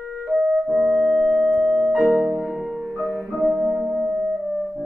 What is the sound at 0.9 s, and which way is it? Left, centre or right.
Music, centre.